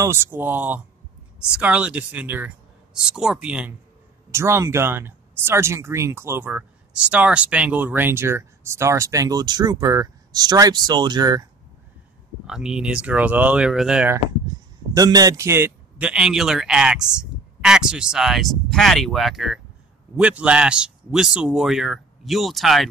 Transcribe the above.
Squall, Scarlet Defender, Scorpion, Drum Gun, Sergeant Green Clover, Star Spangled Ranger, Star Spangled Trooper, Striped Soldier. I mean, his girl's all the way over there. The Medkit, the Angular Axe, Exercise, Patty Whacker, Whiplash, Whistle Warrior, Yuletide.